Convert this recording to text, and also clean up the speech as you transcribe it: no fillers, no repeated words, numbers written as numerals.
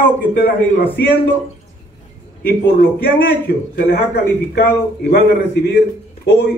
Que ustedes han ido haciendo y por lo que han hecho se les ha calificado y van a recibir hoy.